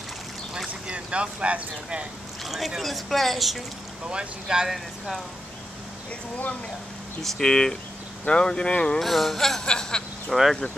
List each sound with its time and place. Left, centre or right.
0.9 s speech: right
2.4 s speech: centre
4.1 s speech: centre
4.6 s speech: centre
7.2 s speech: centre
9.0 s speech: centre
9.7 s a sound: centre
10.5 s speech: centre